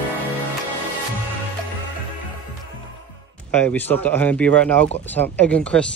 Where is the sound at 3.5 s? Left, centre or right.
Centre.